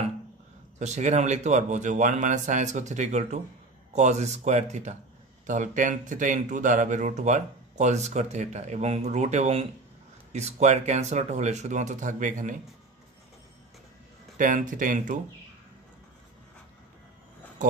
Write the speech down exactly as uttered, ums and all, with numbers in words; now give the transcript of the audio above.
তো সেখানে আমরা লিখতে পারবো যে one minus sine square theta equal to cos square theta. তাহলে tan theta into দাঁড়াবে root over cos square theta, এবং রুট এবং square cancel out হলে শুধুমাত্র থাকবে এখানে tan theta into.